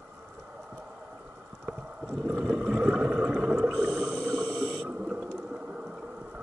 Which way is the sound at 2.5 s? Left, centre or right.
Centre.